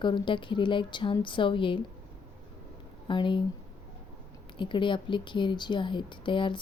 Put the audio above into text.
करून त्या खीरीला एक छान चव येईल. आणि इकडे आपली खीर जी आहे ती तयार.